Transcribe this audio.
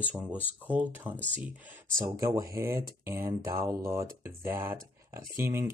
This one was called Tonosi. So go ahead and download that theming.